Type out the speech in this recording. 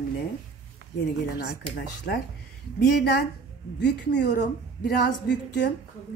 Yeni gelen arkadaşlar. Birden bükmüyorum. Biraz büktüm.